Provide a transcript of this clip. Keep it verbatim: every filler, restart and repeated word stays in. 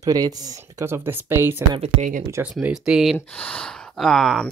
Put it because of the space and everything, and we just moved in. Um,